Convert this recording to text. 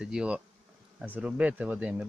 Це діло зробити, Вадиме.